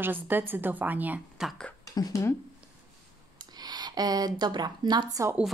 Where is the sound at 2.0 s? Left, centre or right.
Left.